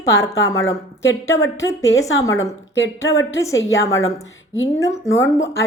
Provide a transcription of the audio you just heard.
பார்க்காமலும் கெட்டவற்றை பேசாமலும் கெட்டவற்றை செய்யாமலும் இன்னும் நோன்பு.